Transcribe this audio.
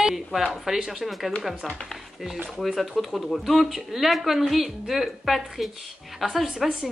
Et voilà, on fallait chercher nos cadeaux comme ça. Et j'ai trouvé ça trop trop drôle. Donc la connerie de Patrick. Alors ça, je sais pas si c'est